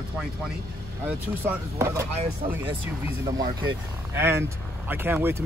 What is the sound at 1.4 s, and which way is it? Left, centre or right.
Speech, centre.